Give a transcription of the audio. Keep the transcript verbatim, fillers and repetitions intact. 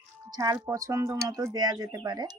ঝাল পছন্দ মতো দেয়া যেতে পারে।